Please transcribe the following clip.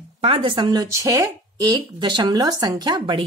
5.61 दशमलव संख्या बढ़ी।